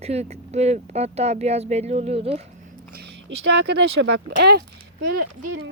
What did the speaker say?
Böyle hatta biraz belli oluyordur. İşte arkadaşlar bak, eğer böyle diyelim.